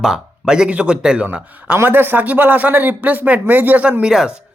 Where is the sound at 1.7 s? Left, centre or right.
Right.